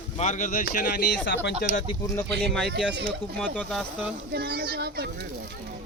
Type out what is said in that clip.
मार्गदर्शन आणि सापांच्या जाती पूर्णपणे माहिती असणं खूप महत्त्वाचं असतं.